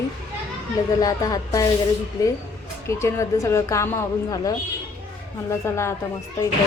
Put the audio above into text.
म्हटलं चला आता हातपाय वगैरे धुतले, किचनमधलं सगळं काम आवरून झालं. म्हणलं चला आता मस्त इकडे.